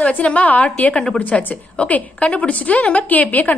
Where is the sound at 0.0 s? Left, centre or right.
Centre.